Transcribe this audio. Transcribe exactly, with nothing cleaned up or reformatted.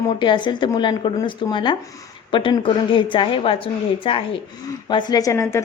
मोठे असेल तर मुलांकडूनच तुम्हाला पठण करून घ्यायचं आहे, वाचून घ्यायचं आहे. वाचल्याच्या नंतर.